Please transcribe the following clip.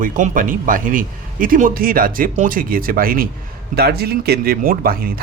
Company বাহিনী। ইতিমধ্যেই রাজ্যে পৌঁছে গিয়েছে বাহিনী। দার্জিলিং কেন্দ্রে মোট বাহিনী।